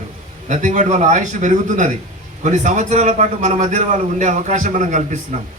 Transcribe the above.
Nothing but వాళ్ళ ఆయుష్ పెరుగుతున్నది. కొన్ని సంవత్సరాల పాటు మన మధ్యలో వాళ్ళు ఉండే అవకాశం మనం కల్పిస్తున్నాం.